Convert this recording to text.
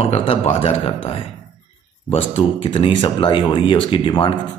करता है? बाजार करता है। वस्तु कितनी सप्लाई हो रही है, उसकी डिमांड।